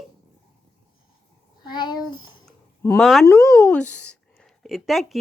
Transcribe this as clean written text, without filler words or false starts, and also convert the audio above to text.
মানুষ। মানুষ। এটা কি?